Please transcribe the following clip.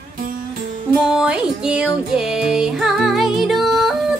Mỗi chiều về hai đứa.